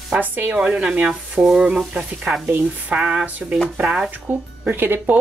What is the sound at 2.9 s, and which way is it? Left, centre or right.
Frying, right.